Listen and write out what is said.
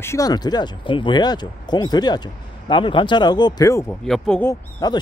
시간을 들여야죠. 공부해야죠. 공 들여야죠. 남을 관찰하고 배우고 엿보고 나도.